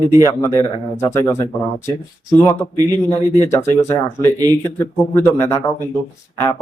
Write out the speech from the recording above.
দিয়ে আপনাদের যাচাই বাছাই করা হচ্ছে। শুধুমাত্র প্রিলিমিনারি দিয়ে যাচাই বাছাই আসলে এই ক্ষেত্রে প্রকৃত মেধাটাও কিন্তু